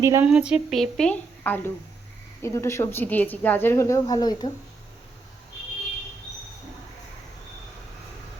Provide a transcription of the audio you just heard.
দিলাম হচ্ছে পেঁপে, আলু, এই দুটো সবজি দিয়েছি। গাজর হলেও ভালো হতো।